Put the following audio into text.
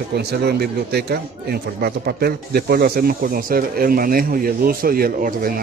Se conserva en biblioteca en formato papel. Después lo hacemos conocer el manejo y el uso y el ordenamiento.